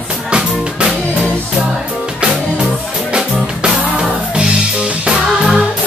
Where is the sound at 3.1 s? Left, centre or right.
Centre.